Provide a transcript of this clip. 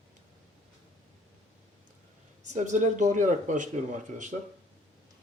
Sebzeleri doğrayarak başlıyorum arkadaşlar.